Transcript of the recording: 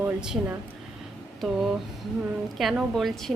বলছি না। তো কেন বলছি?